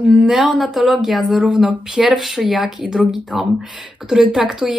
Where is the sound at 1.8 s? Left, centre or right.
Centre.